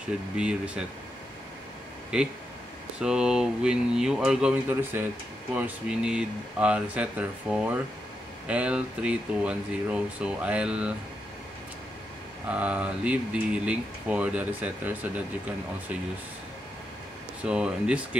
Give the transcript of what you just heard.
Should be reset. Okay, so when you are going to reset, of course we need a resetter for L3210. So I'll leave the link for the resetter so that you can also use. So in this case,